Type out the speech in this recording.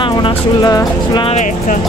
Sauna sulla navetta.